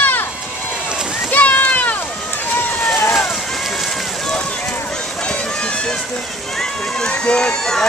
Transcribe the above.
Go! Nice and consistent. Kick is good.